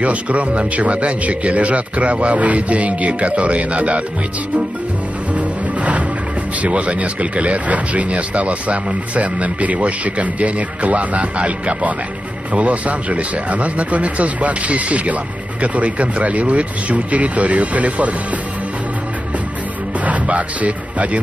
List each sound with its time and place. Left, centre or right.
0.0 s speech: right
5.3 s music: right
6.6 s speech: right
20.1 s speech: right